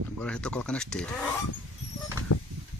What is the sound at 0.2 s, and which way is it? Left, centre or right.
Speech, centre.